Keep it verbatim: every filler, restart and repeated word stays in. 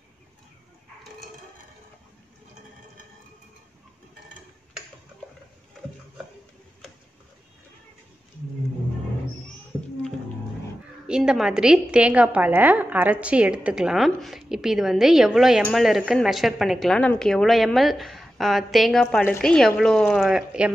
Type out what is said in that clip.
இந்த மாதிரி தேங்காய் பாலை அரைச்சி எடுத்துக்கலாம். இப்போ இது வந்து எவ்வளோ எம்எல் இருக்குன்னு மெஷர் பண்ணிக்கலாம். நமக்கு எவ்வளோ எம்எல் தேங்காய் பாலுக்கு எவ்வளோ எம்.